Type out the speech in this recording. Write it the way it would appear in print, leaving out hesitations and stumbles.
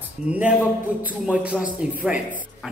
Never put too much trust in friends.